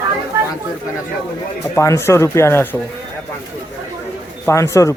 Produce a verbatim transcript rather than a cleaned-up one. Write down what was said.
પાંચસો રૂપિયાના સો. પાંચસો રૂપિયાના સો, પાંચસો.